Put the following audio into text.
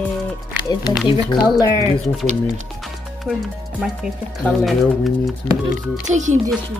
It's my favorite color. This one for me. For my favorite color. And with me too also. Taking this one.